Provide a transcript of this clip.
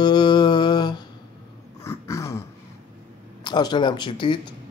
Astea le-am citit.